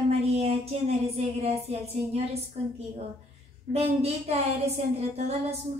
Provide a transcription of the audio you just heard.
María, llena eres de gracia, el Señor es contigo. Bendita eres entre todas las mujeres.